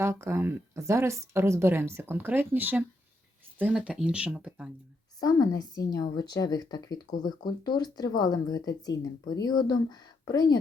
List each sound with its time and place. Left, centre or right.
0.0 s speech: centre
5.2 s speech: centre